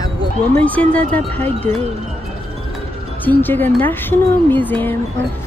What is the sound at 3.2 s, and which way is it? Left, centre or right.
A woman's voice, centre.